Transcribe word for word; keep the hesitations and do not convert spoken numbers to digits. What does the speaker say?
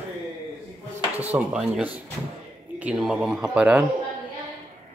Estos son baños. Aquí nomás vamos a parar.